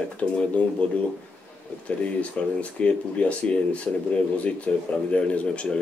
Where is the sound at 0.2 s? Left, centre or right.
Left.